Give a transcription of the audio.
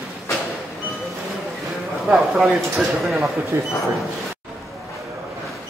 Da, Australija je treća zemlja na koju često segneš.